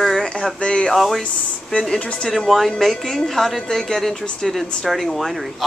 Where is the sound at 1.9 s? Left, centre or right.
Left.